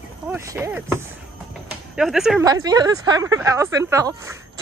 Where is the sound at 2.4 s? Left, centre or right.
Centre.